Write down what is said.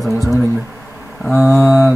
Thomas Høvring med.